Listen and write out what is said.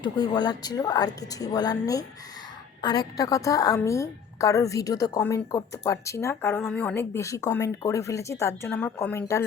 এটুকুই বলার ছিল, আর কিছুই বলার নেই। আর একটা কথা, আমি কারোর ভিডিওতে কমেন্ট করতে পারছি না, কারণ আমি অনেক বেশি কমেন্ট করে ফেলেছি, তার জন্য আমার কমেন্টটা।